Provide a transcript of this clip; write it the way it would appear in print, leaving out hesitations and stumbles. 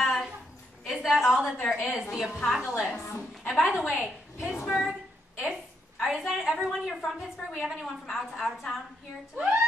Is that all that there is? The apocalypse. And by the way, Pittsburgh, is that everyone here from Pittsburgh? We have anyone from out of town here tonight?